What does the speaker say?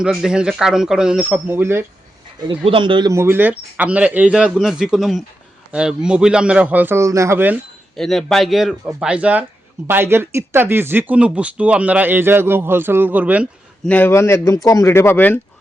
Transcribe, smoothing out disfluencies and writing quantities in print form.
আপনারা দেখেন যে কারণ কারণ এনে সব মোবিলের, এই যে গুদামটা হইলো মোবিলের। আপনারা এই জায়গাগুলো যে কোনো মোবিল আপনারা হোলসেল নেবেন। এনে বাইকের বাইজার, বাইকের ইত্যাদি যে কোনো বস্তু আপনারা এই জায়গাগুলো হোলসেল করবেন, নেবেন, একদম কম রেটে পাবেন।